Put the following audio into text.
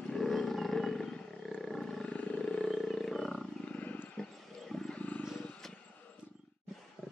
(no speech)